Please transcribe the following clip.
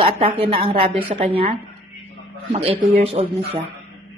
Atake na ang rabies sa kanya. Mag 80 years old na siya.